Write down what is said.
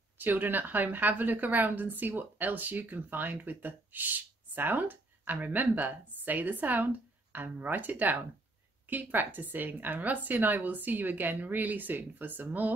Children at home, have a look around and see what else you can find with the sh sound. And remember, say the sound and write it down. Keep practicing, and Rossi and I will see you again really soon for some more.